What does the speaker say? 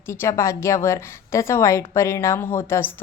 तिच्या भाग्यावर त्याचा वाईट परिणाम होत असतो.